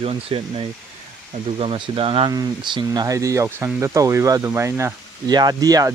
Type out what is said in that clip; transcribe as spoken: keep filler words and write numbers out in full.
ꯁꯦꯠꯅꯩ꯫ ꯑꯗꯨꯒ ꯃꯁꯤꯗ ꯑꯉꯥꯡꯁꯤꯡꯅ ꯍꯥꯏꯗꯤ ꯌꯥꯎꯁꯪꯗ ꯇꯧꯔꯤꯕ ꯑꯗꯨꯃꯥꯏꯅ ꯌꯥꯗꯤ꯫